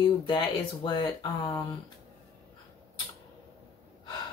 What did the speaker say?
That is what